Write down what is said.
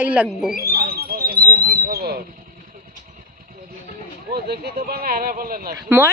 লাগবো।